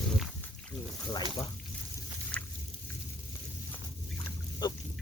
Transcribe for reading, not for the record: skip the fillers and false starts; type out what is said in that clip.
ไหลบ่